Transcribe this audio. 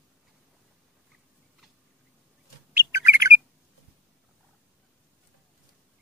(no speech)